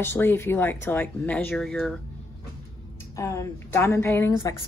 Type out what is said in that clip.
Especially if you like to like measure your diamond paintings, like.